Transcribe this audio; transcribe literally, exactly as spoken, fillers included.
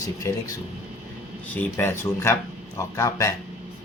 สิบใช้เลขศูนย์ สี่แปดศูนย์ครับ ออกเก้าแปด